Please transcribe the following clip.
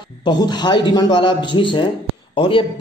बहुत high demand वाला business है और ये।